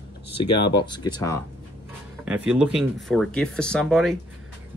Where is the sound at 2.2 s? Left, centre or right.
Centre.